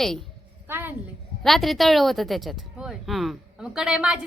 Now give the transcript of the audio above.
काय आणलंय? रात्री तळलं होतं त्याच्यात. होय. हां. मग कढई माझी.